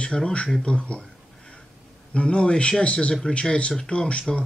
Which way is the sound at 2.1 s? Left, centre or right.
Left.